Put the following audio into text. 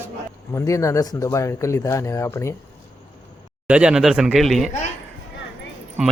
મંદિરના દર્શન તો બહાર કરી લીધા અને હવે આપણે ધજાના દર્શન કરી લઈએ.